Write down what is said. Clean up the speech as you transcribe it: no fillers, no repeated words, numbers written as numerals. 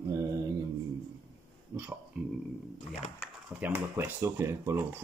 Non so, vediamo, partiamo da questo che è quello.